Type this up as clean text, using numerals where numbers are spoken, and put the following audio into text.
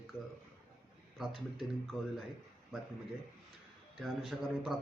एक प्राथमिक त्यांनी कळवलेलं आहे बातमीमध्ये. त्या अनुषंगाने.